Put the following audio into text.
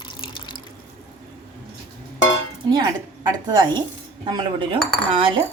ഇനി അടുത്തതായി നമ്മളിവിടെ ഒരു 4